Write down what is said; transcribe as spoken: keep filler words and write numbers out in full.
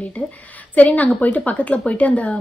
சொல்லிட்டு சரி நாங்கள் போயிட்டு பக்கத்தில் போயிட்டு அந்த.